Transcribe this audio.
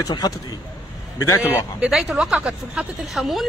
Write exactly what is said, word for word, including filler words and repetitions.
في محطة إيه؟ بداية الواقعة. بداية الواقعة كانت في محطة الحمول.